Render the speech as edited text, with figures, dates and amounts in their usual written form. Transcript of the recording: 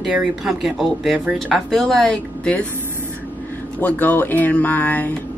Dairy pumpkin oat beverage. I feel like this would go in my